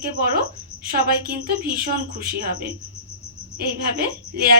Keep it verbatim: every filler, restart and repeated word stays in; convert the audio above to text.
বড় সবাই কিন্তু ভীষণ খুশি হবে। এইভাবে লেয়ার।